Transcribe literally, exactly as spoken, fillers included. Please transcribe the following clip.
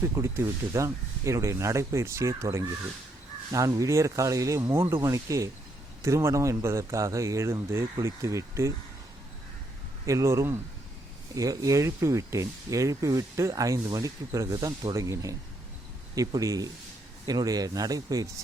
குடித்துவிட்டு தான் என்னுடைய நடைப்பயிற்சியை தொடங்குகிறேன். நான் விடியற் காலையிலே மூன்று மணிக்கே திருமணம் என்பதற்காக எழுந்து குளித்துவிட்டு எல்லோரும் எழுப்பி விட்டேன். எழுப்பிவிட்டு ஐந்து மணிக்கு பிறகு தான் தொடங்கினேன். இப்படி என்னுடைய நடைப்பயிற்சி.